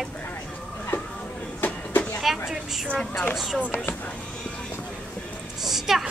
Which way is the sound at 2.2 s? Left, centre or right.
Centre.